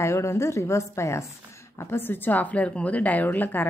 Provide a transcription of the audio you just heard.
Diode வந்து reverse bias. அப்போ சுவிட்ச் ஆஃபில் இருக்கும்போது டயோடில் கரண்ட்.